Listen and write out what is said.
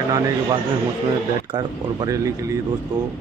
आने के बाद में हम उसमें बैठकर और बरेली के लिए दोस्तों।